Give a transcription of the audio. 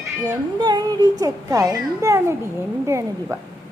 എന്താണെടി ചെക്ക, എന്താണെടി, എന്താണെടി വാ.